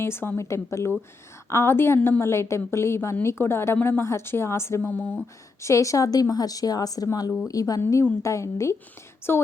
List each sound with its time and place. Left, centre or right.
0.0 s a woman's voice: left
4.8 s speech: centre
5.6 s a woman's voice: left
9.3 s speech: left